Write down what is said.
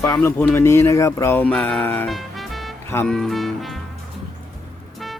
ฟาร์มลำพูนวันนี้นะครับเรามา ทำ